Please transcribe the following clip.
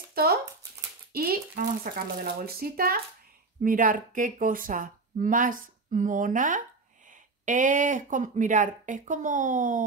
Esto, y vamos a sacarlo de la bolsita. Mirar qué cosa más mona. Es como, mirar, es como...